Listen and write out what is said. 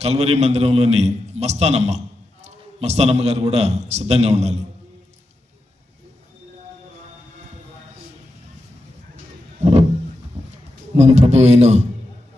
Calvary మందిరంలోని Mastanamma గారు కూడా సిద్ధంగా ఉండాలి. మన ప్రభు అయిన